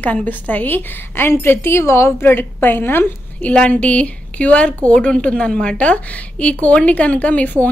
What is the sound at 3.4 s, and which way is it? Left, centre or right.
A woman's voice, left.